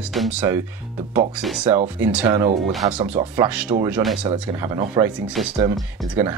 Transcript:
So the box itself, internal, will have some sort of flash storage on it, so that's going to have an operating system. It's going to